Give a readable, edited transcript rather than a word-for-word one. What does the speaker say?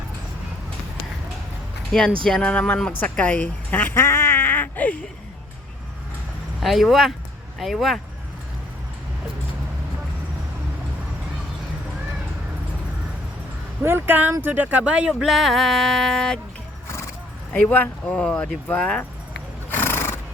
Yan, siya na naman magsakay. Aywa, aywa. Welcome to the Kabayo Vlog. Aywa, oh, di ba?